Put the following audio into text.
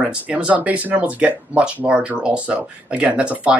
Amazon basin emeralds get much larger also. Again, that's a 5.